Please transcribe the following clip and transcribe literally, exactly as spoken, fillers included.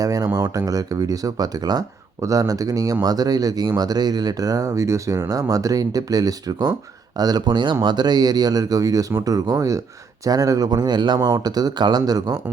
தேவையான மாவட்டங்களில் இருக்க வீடியோஸை பார்த்துக்கலாம். உதாரணத்துக்கு நீங்கள் மதுரையில் இருக்கீங்க, மதுரை ரிலேட்டடாக வீடியோஸ் வேணும்னா மதுரைன்ட்டு ப்ளேலிஸ்ட் இருக்கும். அதில் போனீங்கன்னா மதுரை ஏரியாவில் இருக்க வீடியோஸ் மட்டும் இருக்கும். இது சேனலுக்குள்ள போனீங்கன்னா எல்லா மாவட்டத்துக்கும் கலந்துருக்கும்.